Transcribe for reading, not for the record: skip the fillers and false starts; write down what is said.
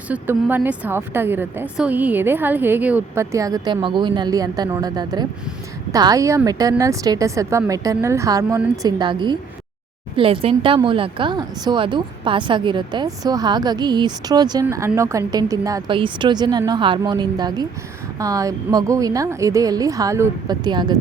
So ತುಂಬಾ ಸಾಫ್ಟಾಗಿರುತ್ತೆ. So ಈ ಎದೆ ಹಾಲು ಹೇಗೆ ಉತ್ಪತ್ತಿ ಆಗುತ್ತೆ ಮಗುವಿನಲ್ಲಿ ಅಂತ ನೋಡೋದಾದರೆ, ತಾಯಿಯ ಮೆಟರ್ನಲ್ ಸ್ಟೇಟಸ್ ಅಥವಾ ಮೆಟರ್ನಲ್ ಹಾರ್ಮೋನ್ಸಿಂದಾಗಿ ಪ್ಲೆಸೆಂಟಾ ಮೂಲಕ ಸೊ ಅದು ಪಾಸಾಗಿರುತ್ತೆ. ಸೊ ಹಾಗಾಗಿ ಈಸ್ಟ್ರೋಜನ್ ಅನ್ನೋ ಕಂಟೆಂಟಿಂದ ಅಥವಾ ಈಸ್ಟ್ರೋಜನ್ ಅನ್ನೋ ಹಾರ್ಮೋನಿಂದಾಗಿ ಮಗುವಿನ ಎದೆಯಲ್ಲಿ ಹಾಲು ಉತ್ಪತ್ತಿ ಆಗುತ್ತೆ.